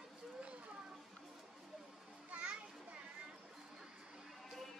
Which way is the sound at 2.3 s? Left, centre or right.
Right.